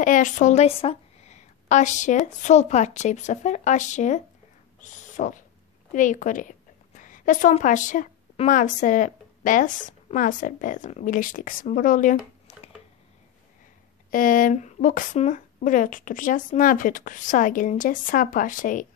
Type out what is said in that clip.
Eğer soldaysa aşağı, sol parçayı bu sefer aşağı, sol ve yukarı. Ve son parça mavi, sarı, beyaz. Mavi, sarı, beyazın birleştiği kısım bura oluyor. Bu kısmı buraya tutturacağız. Ne yapıyorduk? Sağ gelince sağ parçayı.